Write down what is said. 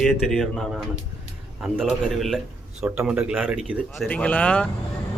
தெரியறேனா நான் அந்தளவுக்கு அறிவில்லை. சொட்டை மட்டும் கிளார் அடிக்குது. சரிங்களா?